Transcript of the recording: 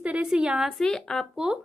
तरह से यहाँ से आपको